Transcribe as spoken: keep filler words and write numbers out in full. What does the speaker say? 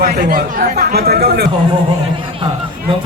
ตัวมาแต่กำเนิดเมือง